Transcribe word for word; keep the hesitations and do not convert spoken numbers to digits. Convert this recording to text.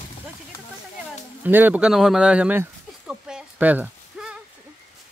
Los chiquitos cuestan llevarlos. Mire, ¿por qué no mejor me da ese a mí? Esto pesa. Pesa.